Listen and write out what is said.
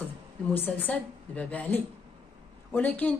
Lmusalsal n Baba Ɛli. Walakin